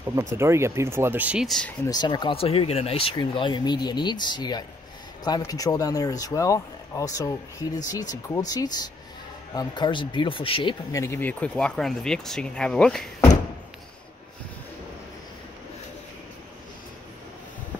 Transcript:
Open up the door, you got beautiful leather seats. In the center console here, you get a nice screen with all your media needs. You got climate control down there as well. Also heated seats and cooled seats. Car's in beautiful shape. I'm going to give you a quick walk around the vehicle so you can have a look.